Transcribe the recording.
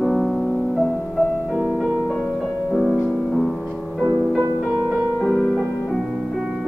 (no speech)